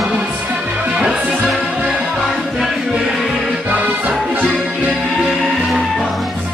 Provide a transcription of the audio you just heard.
Od se zvedne fant jak letal, vsakič.